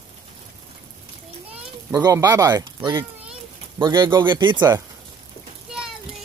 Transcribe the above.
We're going bye-bye. We're gonna go get pizza.